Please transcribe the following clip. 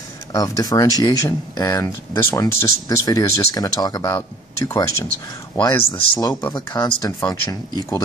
Of differentiation, and this video is just going to talk about two questions. Why is the slope of a constant function equal to